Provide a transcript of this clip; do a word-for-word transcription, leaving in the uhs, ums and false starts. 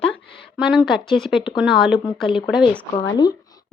మనం కట్ చేసి పెట్టుకున్న ఆలు ముక్కల్ని కూడా వేసుకోవాలి.